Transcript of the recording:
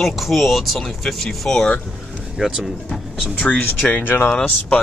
A little cool, it's only 54. We got some trees changing on us, but